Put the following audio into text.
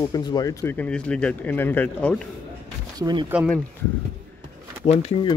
Opens wide so you can easily get in and get out. So when you come in, one thing you